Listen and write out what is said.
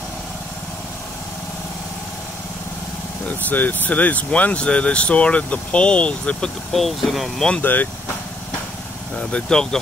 Let's see, today's Wednesday. They started the poles. They put the poles in on Monday. They dug the